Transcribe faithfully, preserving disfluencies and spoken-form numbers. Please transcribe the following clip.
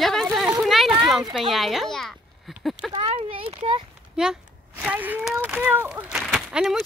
Jij bent een konijnenplant, ben jij, hè? Ja. Een paar weken Ja. zijn hier heel veel. En dan moet